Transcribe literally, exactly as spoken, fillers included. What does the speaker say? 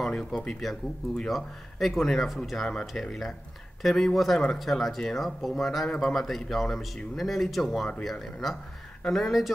ကောင်လေးကို copy ပြန်ကူးကူးပြီးတော့အဲ့ container fluid ကြားထဲမှာထည့်ပေးလိုက်။ထည့်ပြီး website မှာတစ်ချက်လာကြည့်ရင်တော့ပုံမှန်တိုင်းပဲဘာမှသိပ်အပြောင်းလဲမရှိဘူး။နည်းနည်းလေးကျုံသွားတွေ့ရလိမ့်မယ်နော်။အဲနည်းနည်းလေး။